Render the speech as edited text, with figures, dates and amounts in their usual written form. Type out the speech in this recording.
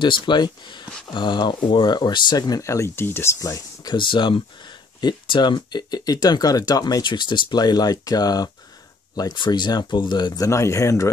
Display or segment LED display, because it don't got a dot matrix display like for example the 900.